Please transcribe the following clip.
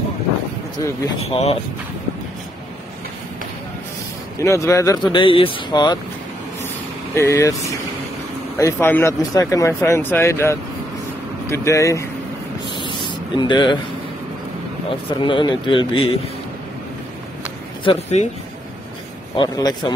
It will be hot. You know, the weather today is hot. It's, if I'm not mistaken, my friend said that today in the afternoon it will be 30 or like some.